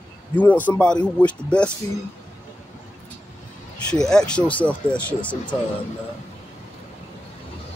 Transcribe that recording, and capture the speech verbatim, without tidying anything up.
You want somebody who wish the best for you? Shit, ask yourself that shit sometime, man.